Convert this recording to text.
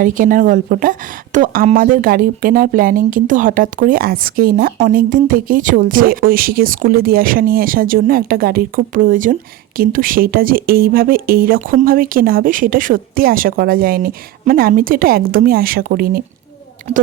গাড়ি কেনার গল্পটা। তো আমাদের গাড়ি কেনার প্ল্যানিং কিন্তু হঠাৎ করে আজকেই না, অনেক দিন থেকেই চলছে। ঐশীকে স্কুলে দিয়ে আসা নিয়ে আসার জন্য একটা গাড়ির খুব প্রয়োজন, কিন্তু সেইটা যে এইভাবে এইরকমভাবে কেনা হবে সেটা সত্যি আশা করা যায়নি। মানে আমি তো এটা একদমই আশা করিনি। তো।